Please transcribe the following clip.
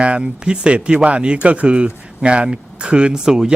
านพิเศษที่ว่านี้ก็คืองานคืนสู่